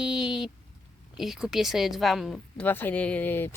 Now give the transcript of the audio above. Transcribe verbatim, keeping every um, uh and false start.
I, i kupię sobie dwa, dwa fajne.